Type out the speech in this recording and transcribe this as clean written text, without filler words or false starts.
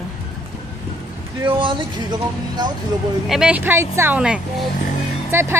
对啊，你去个讲，我去都袂。会欲拍照呢，在拍。